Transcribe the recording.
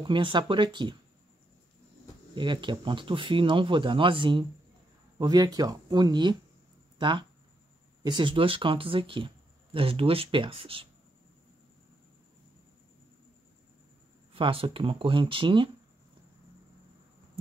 Vou começar por aqui. Pegar aqui a ponta do fio, não vou dar nozinho. Vou vir aqui, ó, unir, tá? Esses dois cantos aqui, das duas peças. Faço aqui uma correntinha.